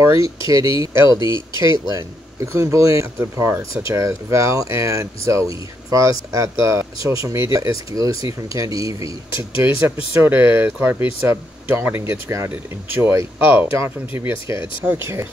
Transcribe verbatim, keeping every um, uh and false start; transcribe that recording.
Lori, Kitty, L D, Caitlin, including bullying at the park, such as Val and Zoe. Follow us at the social media is Lucy from Candy Evie. Today's episode is Clark beats up Don and gets grounded. Enjoy. Oh, Don from T B S Kids. Okay.